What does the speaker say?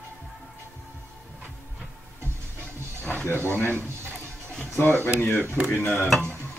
Get one in. It's like when you're putting